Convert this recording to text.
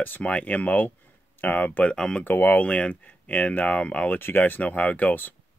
That's my MO. But I'm going to go all in, and I'll let you guys know how it goes.